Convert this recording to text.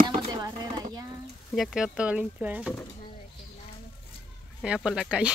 De barrer allá. Ya quedó todo limpio allá. Ajá, de aquel lado. Allá por la calle.